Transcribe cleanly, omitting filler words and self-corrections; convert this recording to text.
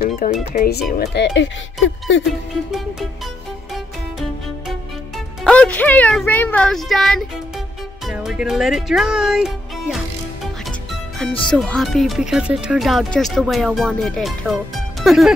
I'm going crazy with it. Okay, our rainbow's done. Now we're going to let it dry. Yeah, but I'm so happy because it turned out just the way I wanted it to.